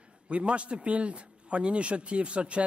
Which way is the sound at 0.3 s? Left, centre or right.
Right.